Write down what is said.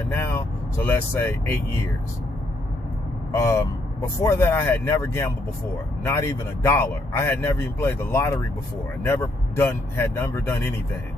Now, so let's say 8 years. Before that, I had never gambled before, not even a dollar. I had never even played the lottery before. I had never done anything.